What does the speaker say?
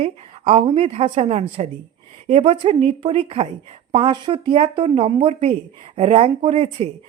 আহমেদ হাসান আনসারি। এবছর নিট পরীক্ষায় 573 নম্বর পেয়ে র্যাঙ্ক করেছে।